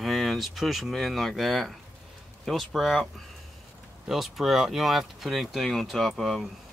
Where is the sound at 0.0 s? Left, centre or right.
Centre.